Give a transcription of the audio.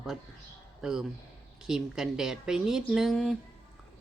ก็เติมครีมกันแดดไปนิดนึง